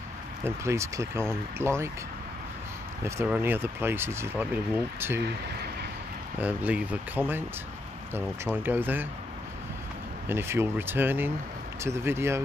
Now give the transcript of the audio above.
Then please click on like. And if there are any other places you'd like me to walk to, leave a comment and I'll try and go there. And if you're returning to the video,